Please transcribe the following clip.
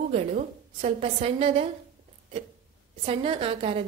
ಹೂಗಳು ಸ್ವಲ್ಪ ಸಣ್ಣ ಆಕಾರದ.